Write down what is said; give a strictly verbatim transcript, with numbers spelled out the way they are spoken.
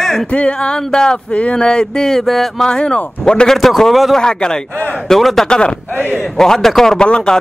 Intii aan dhaafinay dhiibe maahino. War dhagarta koowaad waxaa galay dowladda Qatar oo hadda ka hor ballan.